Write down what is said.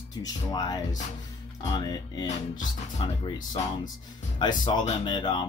Institutionalized on it, and just a ton of great songs. I saw them at